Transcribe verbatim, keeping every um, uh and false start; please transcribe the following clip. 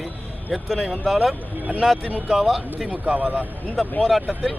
எத்தனை வந்தாலும் அண்ணா திமுகவா திமுகவா தான். இந்த போராட்டத்தில்.